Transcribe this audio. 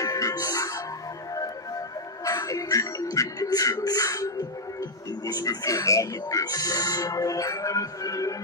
Of the omnipotent, who was before all of this.